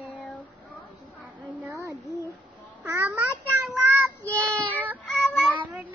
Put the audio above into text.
Never know, dear, how much I love you. Never.